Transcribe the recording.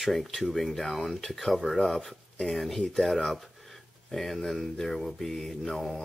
Shrink tubing down to cover it up and heat that up, and then there will be no